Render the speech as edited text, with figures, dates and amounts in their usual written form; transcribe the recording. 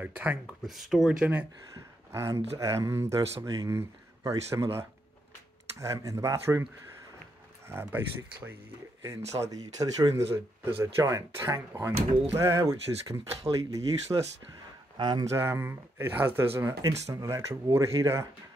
Tank with storage in it, and there's something very similar in the bathroom. Basically, inside the utility room, there's a giant tank behind the wall there, which is completely useless, and there's an instant electric water heater.